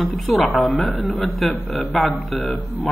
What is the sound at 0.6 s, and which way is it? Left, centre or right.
A man's voice, centre.